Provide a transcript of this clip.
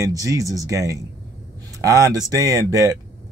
Jesus game. I understand that.